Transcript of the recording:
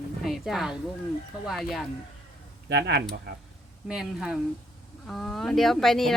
ให้ จ้ะ เป่าลงเพราะว่าย่าน ย่านอันบ่ครับ แม่นค่ะ อ๋อ เดี๋ยวไปนี่